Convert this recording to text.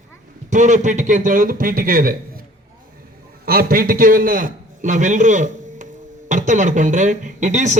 ಪೂರ್ವ ಪೀಠಿಕೆ ಅಂತ ಹೇಳೋದು ಪೀಠಿಕೆ ಇದೆ. ಆ ಪೀಠಿಕೆಯನ್ನ ನಾವೆಲ್ಲರೂ ಅರ್ಥ ಮಾಡ್ಕೊಂಡ್ರೆ ಇಡೀ.